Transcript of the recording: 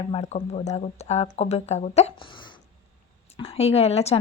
ಮಾಡ್ಕೊಬೋದಾಗುತ್ತೆ, ಹಾಕ್ಕೋಬೇಕಾಗುತ್ತೆ. ಈಗ ಎಲ್ಲ ಚೆನ್ನಾಗಿ.